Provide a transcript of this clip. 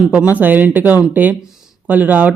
అనుపమ సైలెంట్గా ఉంటే వాళ్ళు రావటం.